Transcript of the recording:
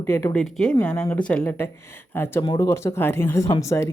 കുട്ടിയായിട്ട് ഇവിടെ ഇരിക്കുകയും ഞാൻ അങ്ങോട്ട് ചെല്ലട്ടെ, അച്ചമ്മോട് കുറച്ച് കാര്യങ്ങൾ സംസാരിക്കും.